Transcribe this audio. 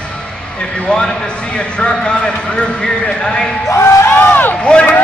If you wanted to see a truck on its roof here tonight, what did